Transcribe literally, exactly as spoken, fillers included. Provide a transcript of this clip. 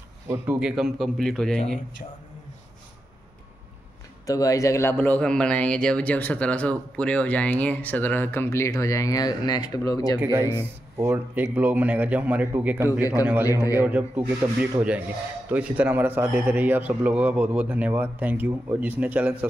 और टू के कम कंप्लीट हो जाएंगे। तो गाइस अगला ब्लॉग हम बनाएंगे जब जब सत्रह सौ पूरे हो जाएंगे, सत्रह कंप्लीट हो जाएंगे, नेक्स्ट ब्लॉग जब ओके गाइस, और एक ब्लॉग बनेगा जब हमारे टू के कंप्लीट होने वाले होंगे और जब टू के कंप्लीट हो जाएंगे। तो इसी तरह हमारा साथ देते रहिए। आप सब लोगों का बहुत बहुत धन्यवाद, thank you. और जिसने चैनल।